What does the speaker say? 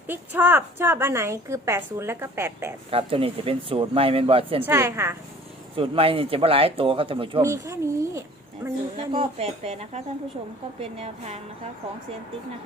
ติ๊กชอบอันไหนคือ 80 แล้วก็ 88 ครับตัวนี้จะเป็นสูตรใหม่เป็นบอเส้น ใช่ค่ะ สูตรใหม่นี่จะบ่หลายตัวครับท่านผู้ชม มีแค่นี้ มันมี แล้วก็ แค่นี้ 88นะคะ ท่านผู้ชมก็เป็นแนวทางนะคะของเซียนติ๊กนะคะ